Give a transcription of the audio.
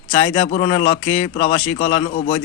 চাহিদা পূরণের লক্ষ্যে প্রবাসী কল্যাণ ও।